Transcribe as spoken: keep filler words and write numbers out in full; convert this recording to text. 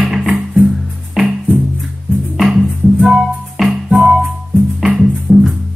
(no speech)